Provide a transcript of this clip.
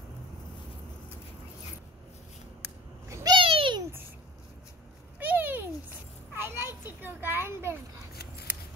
Beans! Beans! I like to cook and beans.